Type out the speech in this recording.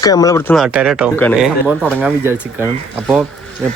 ഒക്കെ നമ്മളിവിടുത്തെ നാട്ടുകാരാട്ടോ നോക്കാണ്. സംഭവം തുടങ്ങാൻ വിചാരിച്ചിരിക്കുകയാണ്. അപ്പോൾ.